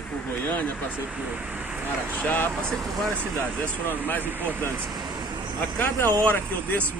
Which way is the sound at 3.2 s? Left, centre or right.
Right.